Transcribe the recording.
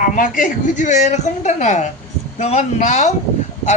আমাকে খুঁজবে এরকমটা না, তোমার নাম। আর।